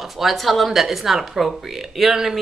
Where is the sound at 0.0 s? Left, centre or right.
Centre.